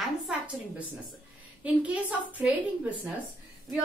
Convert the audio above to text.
Manufacturing business. In case of trading business, we